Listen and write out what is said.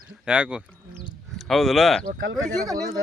ಯಾಕು ಹೌದಲ್ಲ?